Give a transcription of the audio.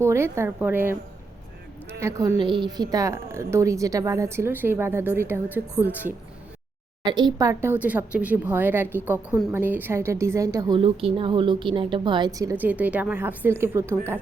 করে তারপরে এখন এই ফিতা দড়ি যেটা বাঁধা ছিল সেই বাঁধা দড়িটা হচ্ছে খুলছি। আর এই পার্টটা হচ্ছে সবচেয়ে বেশি ভয়ের আর কি, কখন মানে শাড়িটার ডিজাইনটা হলো কি না হলো কি না একটা ভয় ছিল, যেহেতু এটা আমার হাফ সিল্কে প্রথম কাজ।